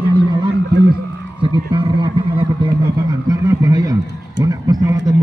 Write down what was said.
Lalu lalang di sekitar lapangan atau dalam lapangan karena bahaya. Nek pesawat.